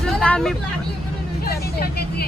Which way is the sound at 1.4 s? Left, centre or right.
Left.